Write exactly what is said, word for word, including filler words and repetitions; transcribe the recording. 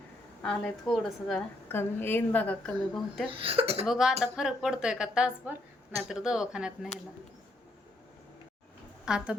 आलंय थोडंसं जरा कमी येईन बघा, कमी बहुतेक. बघू आता फरक पडतोय का तासभर, नाहीतर दवाखान्यात न्यायला. आता.